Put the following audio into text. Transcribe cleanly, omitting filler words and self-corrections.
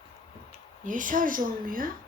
Niye şarj olmuyor?